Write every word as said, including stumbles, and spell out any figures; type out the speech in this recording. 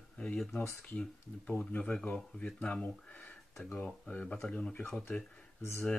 Jednostki południowego Wietnamu, tego batalionu piechoty z